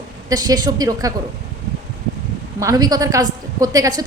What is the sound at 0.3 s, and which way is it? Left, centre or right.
Speech, centre.